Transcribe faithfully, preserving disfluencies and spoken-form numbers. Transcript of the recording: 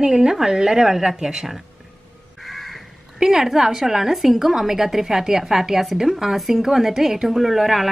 നെയിലിന് വളരെ വളരെ അത്യാവശ്യമാണ്. പിന്നെ അടുത്തത് ആവശ്യമുള്ളതാണ് സിങ്കും omega three fatty fatty ആസിഡും. സിങ്ക് വന്നിട്ട് ഏറ്റവും കൂടുതലുള്ള ഒരാളാണ്.